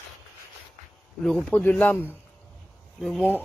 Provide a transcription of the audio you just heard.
Le repos de l'âme de mon.